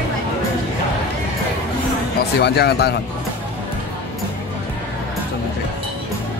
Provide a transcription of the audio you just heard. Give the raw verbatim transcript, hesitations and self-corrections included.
我喜欢这样的蛋黄，真的。